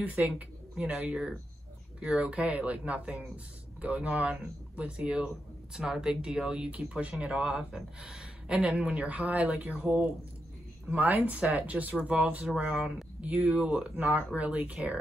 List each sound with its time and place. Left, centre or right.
0.0 s speech: right
11.0 s speech: right
13.5 s speech: centre
13.9 s speech: right